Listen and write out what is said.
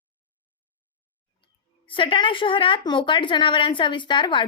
सटाणा शहरात मोकाट जनावरांचा विस्तार वाढू.